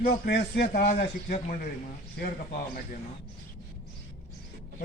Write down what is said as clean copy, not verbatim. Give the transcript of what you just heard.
એટલો ક્રેઝ છે તળાજા શિક્ષક મંડળીમાં શેર કપાવવા માટેનો.